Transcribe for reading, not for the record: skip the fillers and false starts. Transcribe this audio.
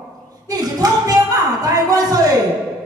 你是统兵马大元帅。